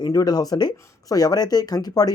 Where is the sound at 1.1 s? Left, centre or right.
Left.